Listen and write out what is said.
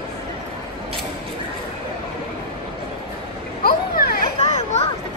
Oh my! I lost.